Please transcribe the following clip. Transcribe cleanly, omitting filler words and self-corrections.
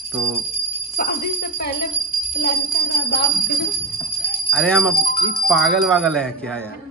तो शादी से पहले प्लान कर रहा बाप का। अरे हम ये पागल वागल है क्या यार?